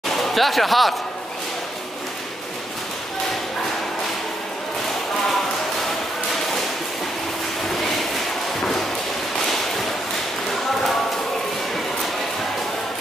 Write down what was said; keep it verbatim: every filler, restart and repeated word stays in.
That's hot.